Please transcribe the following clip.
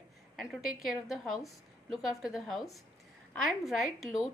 and to take care of the house, look after the house. I am right low.